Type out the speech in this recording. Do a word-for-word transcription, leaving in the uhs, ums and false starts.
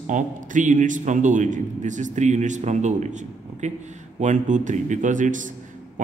Of three units from the origin. This is three units from the origin. Okay, one, two, three, because it's.